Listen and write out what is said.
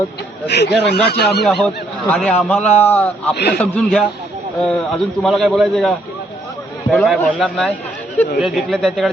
सगळ्या रंगाचे आम्ही आहोत आणि आम्हाला आपलं समजून घ्या. अजून तुम्हाला काय बोलायचं का? काय बोलणार नाही. जे जिंकले त्याच्याकडे.